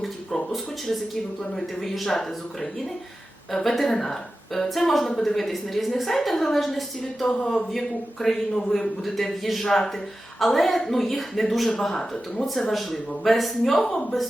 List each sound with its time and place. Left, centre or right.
0.0 s a woman's voice: centre
12.5 s speech: centre